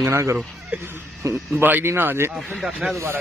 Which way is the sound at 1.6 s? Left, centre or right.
Right.